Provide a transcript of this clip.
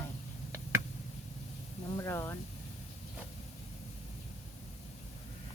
น้ำร้อน